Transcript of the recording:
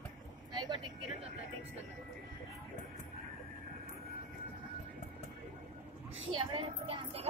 అవి కూడా కిరణ్ చూస్తారు తీక్షణంగా. ఎవరైనా ఎప్పటికైనా అంతేగా.